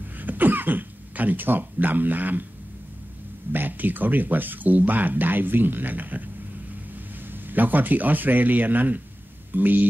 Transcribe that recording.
ท่านชอบดำน้ำ แบบที่เขาเรียกว่าสกูบ้าไดวิ่งนั่นนะฮะ แล้วก็ที่ออสเตรเลียนั้น มี